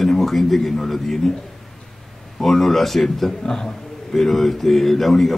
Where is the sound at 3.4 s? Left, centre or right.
Centre.